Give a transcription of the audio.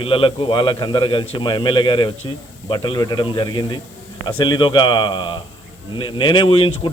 పిల్లలకు వాళ్ళకు అందరూ కలిసి మా ఎమ్మెల్యే గారే వచ్చి బట్టలు పెట్టడం జరిగింది. అసలు ఇది ఒక నేనే ఊహించుకుంటా.